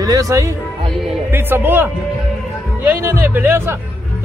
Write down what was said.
Beleza aí? Pizza boa? E aí, Nenê, beleza?